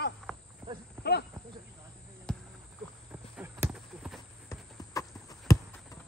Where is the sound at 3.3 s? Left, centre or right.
Centre.